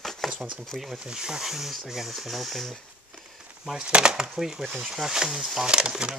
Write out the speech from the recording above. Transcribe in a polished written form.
This one's complete with instructions. Again, it's been opened. Maisto is complete with instructions. Box has been